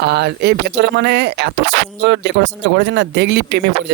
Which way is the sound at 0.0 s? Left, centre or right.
Right.